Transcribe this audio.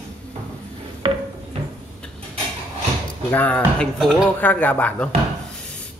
Gà thành phố khác gà bản không?